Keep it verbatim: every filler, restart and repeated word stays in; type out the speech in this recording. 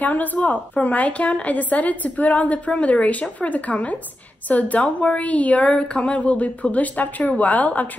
Account as well. For my account, I decided to put on the pro moderation for the comments, so don't worry, your comment will be published after a while, after